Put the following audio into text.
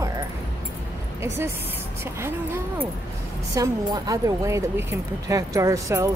Is this, I don't know, some other way that we can protect ourselves?